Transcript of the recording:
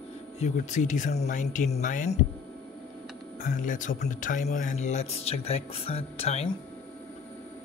You could see it is on 99. And let's open the timer and let's check the exact time.